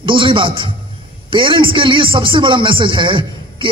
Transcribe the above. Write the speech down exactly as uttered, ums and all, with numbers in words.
दूसरी बात, पेरेंट्स के लिए सबसे बड़ा मैसेज है।